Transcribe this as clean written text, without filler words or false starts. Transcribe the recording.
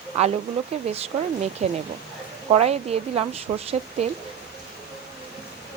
আলুগুলোকে বেশ করে মেখে নেব। কড়াইয়ে দিয়ে দিলাম সর্ষের তেল।